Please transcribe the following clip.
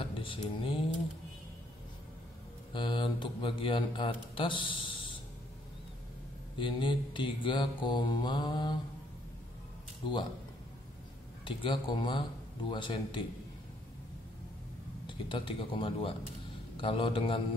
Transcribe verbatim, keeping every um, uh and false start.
Di sini eh, untuk bagian atas ini tiga koma dua, tiga koma dua sentimeter, sekitar tiga koma dua. Kalau dengan